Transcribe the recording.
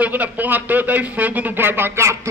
Fogo na porra toda e fogo no Borba Gato.